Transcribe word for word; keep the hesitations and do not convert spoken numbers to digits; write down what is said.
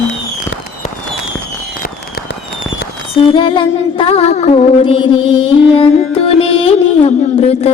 సురలంతా కోరిరి అంతులేని అమృత.